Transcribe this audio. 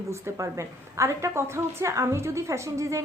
বুঝতে পারবেন। আরেকটা কথা হচ্ছে, আমি যদি ফ্যাশন ডিজাইন